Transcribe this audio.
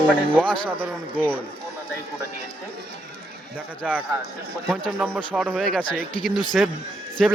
অসাধারণ গোল। দেখা যাক, পঞ্চম নম্বর শট হয়ে গেছে, একটি কিন্তু সেভ।